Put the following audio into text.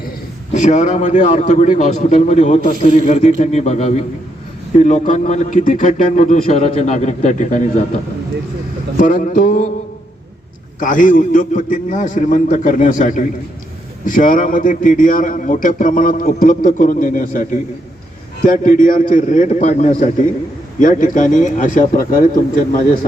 शहरामध्ये ऑर्थोपेडिक हॉस्पिटलमध्ये होत असलेली गर्दी त्यांनी बघावी की लोकांमध्ये किती खड्ड्यांमधून शहराचे नागरिक त्या ठिकाणी जातात. परंतु काही उद्योगपतींना श्रीमंत करण्यासाठी, शहरामध्ये TDR मोठ्या प्रमाणात उपलब्ध करून देण्यासाठी, त्या TDRचे रेट पाडण्यासाठी या ठिकाणी अशा प्रकारे तुमचे माझे.